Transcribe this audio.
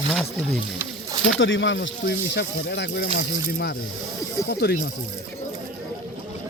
মাছ তো দিইনি। কতরি মানুষ তুই হিসাব কর, এটা করে মাছ যদি মারে কতরি মাছ হইবে?